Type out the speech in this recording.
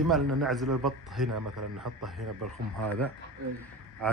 احتمال ان نعزل البط هنا مثلا، نحطه هنا بالخم هذا.